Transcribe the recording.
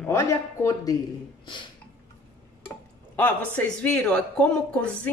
Olha a cor dele. Ó, vocês viram como cozinha?